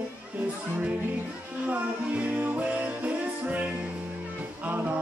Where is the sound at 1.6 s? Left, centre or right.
Right.